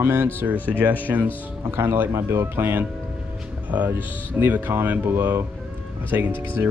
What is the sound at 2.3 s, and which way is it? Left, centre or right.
Speech, right.